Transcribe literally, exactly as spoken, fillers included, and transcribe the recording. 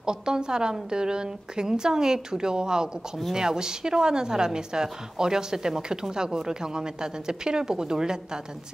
어떤 사람들은 굉장히 두려워하고 겁내하고 싫어하는 사람이 있어요. 네, 그렇죠. 어렸을 때 뭐 교통사고를 경험했다든지 피를 보고 놀랬다든지.